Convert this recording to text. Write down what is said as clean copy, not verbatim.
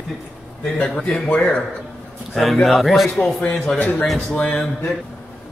They didn't wear. So we got baseball fans like Grand Slam. Dick.